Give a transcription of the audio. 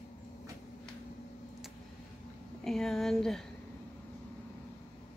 And